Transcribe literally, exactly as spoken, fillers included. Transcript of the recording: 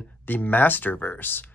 The Masterverse.